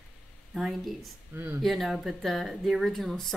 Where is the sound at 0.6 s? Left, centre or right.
Centre.